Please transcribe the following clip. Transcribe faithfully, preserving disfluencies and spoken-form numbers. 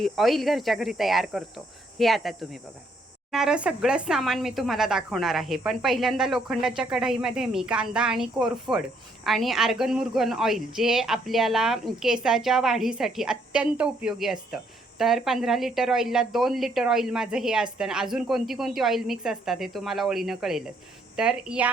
Oil घरच्या घरी तयार करतो हे आता तुम्ही बघा. होणारं सगळंच सामान मी तुम्हाला दाखवणार आहे, पण पहिल्यांदा लोखंडाच्या कढईमध्ये मी कांदा आणि कोरफड आणि आर्गन मुर्गन ऑइल, जे आपल्याला केसाच्या वाढीसाठी अत्यंत उपयोगी असतं. तर पंधरा लिटर ऑइलला दोन लिटर ऑइल माझं हे असतं आणि अजून कोणती कोणती ऑइल मिक्स असतात हे तुम्हाला ओळीनं कळेलच. तर या.